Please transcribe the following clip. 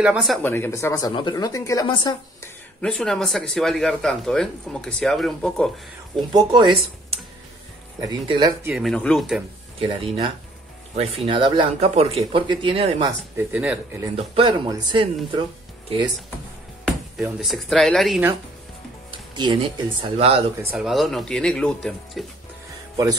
La masa, bueno, hay que empezar a amasar, ¿no? Pero noten que la masa no es una masa que se va a ligar tanto, ¿eh? Como que se abre un poco. Un poco es, la harina integral tiene menos gluten que la harina refinada blanca. ¿Por qué? Porque tiene, además de tener el endospermo, el centro, que es de donde se extrae la harina, tiene el salvado, que el salvado no tiene gluten, ¿sí? Por eso